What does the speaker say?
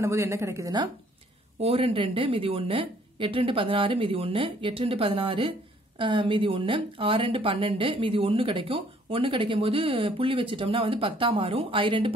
பண்ணும்போது என்ன கிடைக்குதுன்னா 2 2 மீதி 1, 8 2 16 மீதி 1, 8 2 16 மீதி 1, 6 2 12 மீதி 1 கிடைக்கும். 1 கிடைக்கும் போது புள்ளி வச்சிட்டோம்னா வந்து 10 மாறும். 5 2.